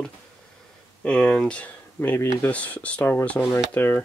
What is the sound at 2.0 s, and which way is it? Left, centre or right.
Speech, left.